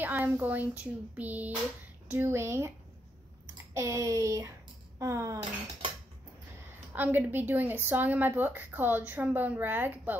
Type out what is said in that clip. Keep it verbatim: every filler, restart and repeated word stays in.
I'm going to be doing a, um, I'm going to be doing a song in my book called Trombone Rag, but